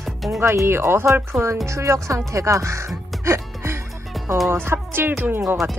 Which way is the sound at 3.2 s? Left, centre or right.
Right.